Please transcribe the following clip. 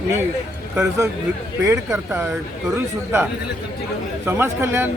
कर्ज पेड करूनसुद्धा समाज कल्याण.